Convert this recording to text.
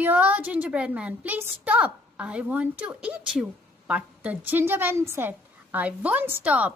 Dear gingerbread man, please stop. I want to eat you. But the gingerman said, I won't stop.